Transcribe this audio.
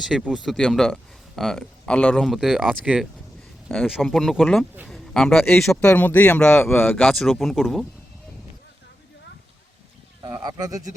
সেই প্রস্তুতি আমরা আল্লাহর রহমতে আজকে সম্পন্ন করলাম। আমরা এই সপ্তাহের মধ্যেই আমরা গাছ রোপণ করব। আপনাদের যদি